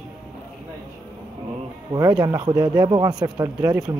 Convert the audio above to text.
وهادي غناخدها دابا وغنصيفطها للدراري في.